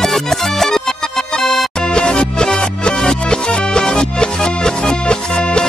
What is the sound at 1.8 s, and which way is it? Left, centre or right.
Music, left.